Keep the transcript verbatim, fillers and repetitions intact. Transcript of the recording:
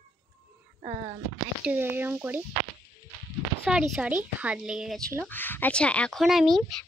একটু এরকম করি, সরি সরি হাত লেগে গেছিলো। আচ্ছা, এখন আমি।